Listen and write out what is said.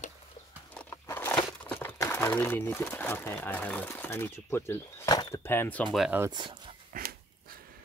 I really need to, okay, I have it. I need to put the pan somewhere else.